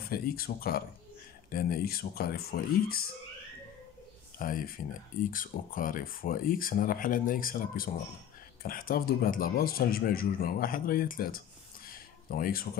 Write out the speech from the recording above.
فيها x au carré، لأن x au carré fois x، هاهي فينا x au carré fois x، هنا راه بحال عندنا x à la puissance. كنحتفظوا بهاد la base، تنجمع جوج مع واحد راه هي ثلاثة. Donc x au.